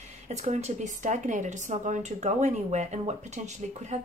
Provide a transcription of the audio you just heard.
It's going to be stagnated. It's not going to go anywhere. And what potentially could have